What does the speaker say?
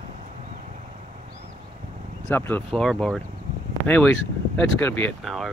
It's up to the floorboard. Anyways, that's gonna be it now.